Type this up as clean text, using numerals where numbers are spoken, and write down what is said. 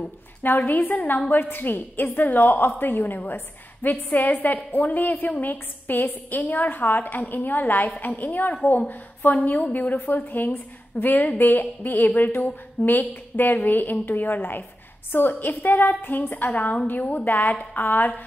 Now, reason number 3 is the law of the universe, which says that only if you make space in your heart and in your life and in your home for new beautiful things will they be able to make their way into your life. So if there are things around you that are